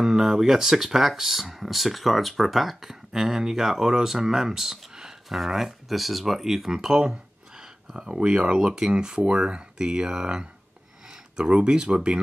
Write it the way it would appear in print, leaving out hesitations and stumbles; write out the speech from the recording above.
And we got 6 packs, 6 cards per pack, and you got autos and mems. All right, this is what you can pull. We are looking for the rubies would be